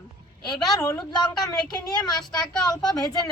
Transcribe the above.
এবার হলুদ লঙ্কা মেখে নিয়ে মাছটাকে অল্প ভেজে নেব।